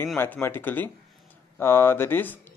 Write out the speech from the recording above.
Mathematically, that is,